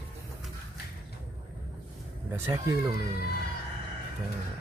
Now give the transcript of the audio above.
Đã sát dưới luôn nè.